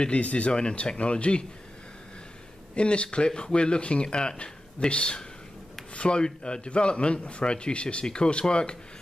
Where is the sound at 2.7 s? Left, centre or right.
Left.